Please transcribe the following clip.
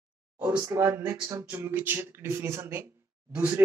और उसके बाद नेक्स्ट हम चुंबकीय क्षेत्र की डिफिनीशन दें दूसरे।